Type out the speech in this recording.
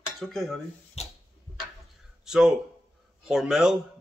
It's okay, honey. So, Hormel